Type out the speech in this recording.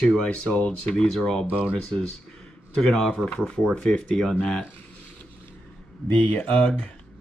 Two I sold, so these are all bonuses. Took an offer for $450 on that. The UGG.